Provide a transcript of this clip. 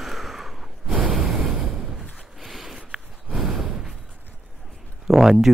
5